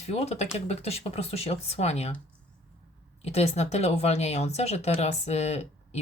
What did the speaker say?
To tak jakby ktoś po prostu się odsłania. I to jest na tyle uwalniające, że teraz.